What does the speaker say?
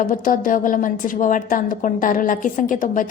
ప్రభుత్వ ఉద్యోగులు మంచి శుభవార్త అందుకుంటారు. లక్కీ సంఖ్య 99.